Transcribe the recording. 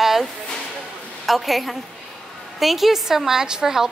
Okay, hon. Thank you so much for helping.